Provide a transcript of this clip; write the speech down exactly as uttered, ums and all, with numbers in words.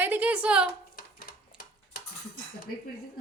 এদিকে এসো।